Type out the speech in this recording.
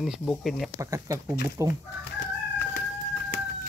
Mis bukid niya pakatkat ko butong.